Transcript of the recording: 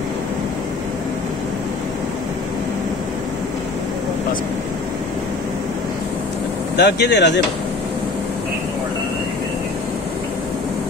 دا کې دی راځي.